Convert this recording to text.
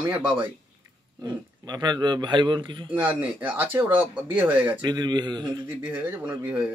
আমি আর বাবাই। আপনার ভাই বোন কিছু? না, নেই, আছে, ওরা বিয়ে হয়ে গেছে। দিদির বিয়ে হয়ে গেছে? দিদির বিয়ে হয়ে গেছে, বোনের বিয়ে হয়ে গেছে।